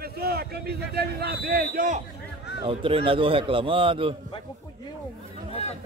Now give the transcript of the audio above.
A camisa dele lá verde, ó. O treinador reclamando. Vai confundir.